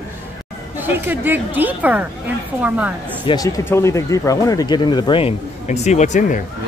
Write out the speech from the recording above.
She could dig deeper in 4 months. Yeah, she could totally dig deeper. I want her to get into the brain and see what's in there.